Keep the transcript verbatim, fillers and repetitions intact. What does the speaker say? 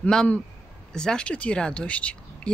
Mam zaszczyt i radość.